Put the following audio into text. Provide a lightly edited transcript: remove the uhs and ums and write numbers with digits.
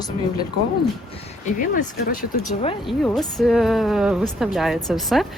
Розумію, в ляльковому. І він ось, коротше, тут живе і ось виставляє це все.